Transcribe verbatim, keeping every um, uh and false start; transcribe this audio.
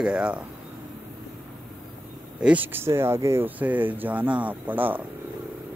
गया। इश्क से आगे उसे जाना पड़ा।